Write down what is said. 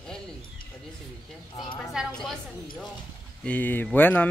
Eli, parece que Sí, pasaron cosas. Y bueno,